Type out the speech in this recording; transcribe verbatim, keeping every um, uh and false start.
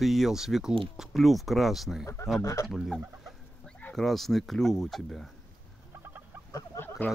Ты ел свеклу, клюв красный. А, блин. Красный клюв у тебя.